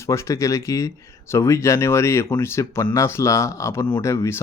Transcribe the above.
स्पष्ट केले की 26 जानेवारी 1950ला आपण मोठ्या.